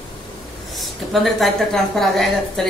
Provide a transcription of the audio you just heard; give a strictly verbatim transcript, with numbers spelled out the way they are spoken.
कि पंद्रह तारीख तक ट्रांसफर आ जाएगा तो चले।